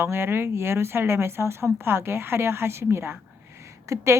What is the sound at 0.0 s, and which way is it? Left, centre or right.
Speech, right.